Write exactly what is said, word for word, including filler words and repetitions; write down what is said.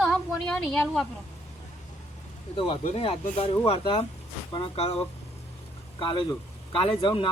હા, પોણી નહીં આલું આપણો. એ તો વાંધો નહીં, આજનો તારે એવું વાર્તા, પણ કાલે કાલે જો કાલે જાઉં ના.